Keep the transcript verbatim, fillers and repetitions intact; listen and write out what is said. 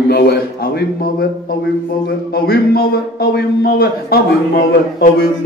Awimawe, awimawe, awimawe, awimawe, awimawe, awimawe.